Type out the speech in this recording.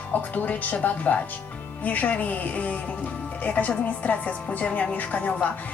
O który trzeba dbać. Jeżeli jakaś administracja, spółdzielnia mieszkaniowa.